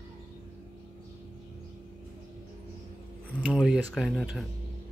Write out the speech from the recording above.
और ये स्कैनर है।